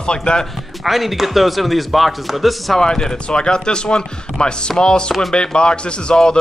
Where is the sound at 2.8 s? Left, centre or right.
Left.